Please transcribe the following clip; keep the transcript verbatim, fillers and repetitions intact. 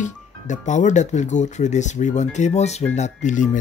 The power that will go through these ribbon cables will not be limited.